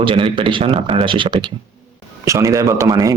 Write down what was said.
Generic prediction আপনার রাশি সাপেক্ষে। শনিদেব বর্তমানে।